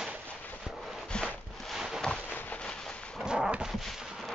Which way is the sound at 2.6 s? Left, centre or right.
Centre.